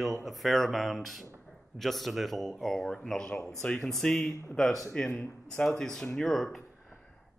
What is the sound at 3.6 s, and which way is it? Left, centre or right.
Speech, centre.